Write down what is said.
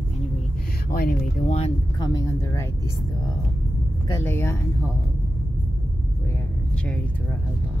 Anyway, the one coming on the right is the Kalayaan Hall, where Cherry Torralba